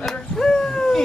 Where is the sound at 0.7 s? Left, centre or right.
Centre.